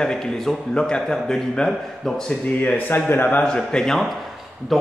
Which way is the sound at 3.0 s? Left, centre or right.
Left.